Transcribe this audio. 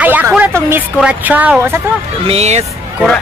Ay, ako na tong Miss Curacao. Asa to? Miss.